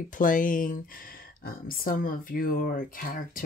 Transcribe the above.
Playing some of your characters.